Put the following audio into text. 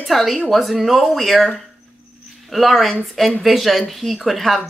Italy was nowhere Lawrence envisioned he could have